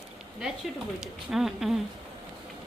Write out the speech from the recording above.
டச்சுட்டு போயிட்டு. ம் ம்.